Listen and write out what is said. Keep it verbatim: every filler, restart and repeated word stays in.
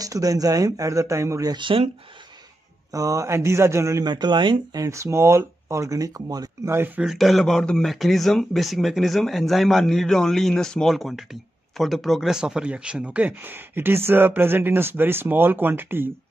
To the enzyme at the time of reaction, uh, and these are generally metal ion and small organic molecules. Now if we'll tell about the mechanism, basic mechanism, enzyme are needed only in a small quantity for the progress of a reaction. Okay, it is uh, present in a very small quantity.